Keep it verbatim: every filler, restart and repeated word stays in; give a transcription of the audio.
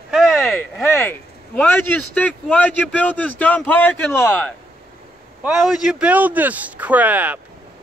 Hey, hey, why'd you stick, why'd you build this dumb parking lot? Why would you build this crap?